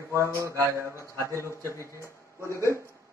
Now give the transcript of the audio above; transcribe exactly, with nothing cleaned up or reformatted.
ছাদে লোক চেপেছে। দেখে।